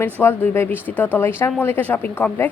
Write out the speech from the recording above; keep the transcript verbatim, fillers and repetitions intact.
World, দুই by বিশ তৃতীয় তলা, eastern Mallika shopping complex.